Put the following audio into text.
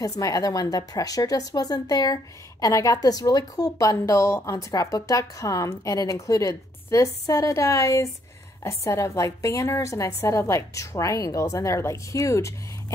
Because my other one, the pressure just wasn't there. And I got this really cool bundle on scrapbook.com, and it included this set of dies, a set of like banners, and a set of like triangles, and they're like huge.